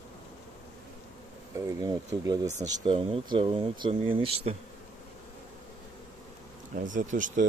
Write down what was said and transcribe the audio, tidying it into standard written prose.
Evo vidimo tu, gledao sam šta je unutra, unutra nije ništa. A zato što je